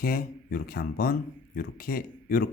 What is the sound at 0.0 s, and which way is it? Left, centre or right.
Speech, left.